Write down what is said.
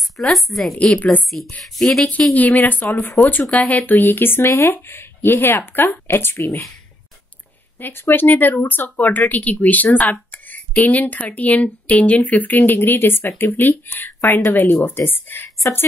Plus z a plus c। तो ये देखिए ये मेरा सॉल्व हो चुका है। तो ये किस में है, ये है आपका HP में। नेक्स्ट क्वेश्चन है the roots of quadratic equations are tangent 30 and tangent 15 degree respectively, find the value of this। सबसे